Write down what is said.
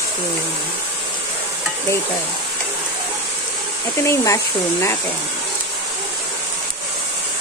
Mushroom. Later. Ito na yung mushroom natin.